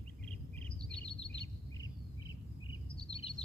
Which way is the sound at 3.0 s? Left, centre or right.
Left.